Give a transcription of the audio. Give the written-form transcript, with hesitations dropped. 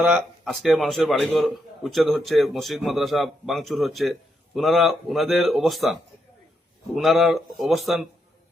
আজকে মানুষের বাড়িঘর উচ্ছেদ হচ্ছে, মসজিদ মাদ্রাসা ভাঙচুর হচ্ছে, ওনারা ওনাদের অবস্থান।